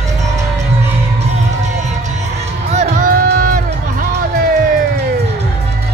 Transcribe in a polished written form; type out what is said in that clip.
Har Har Mahadev.